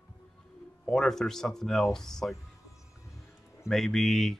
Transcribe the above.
I wonder if there's something else, like maybe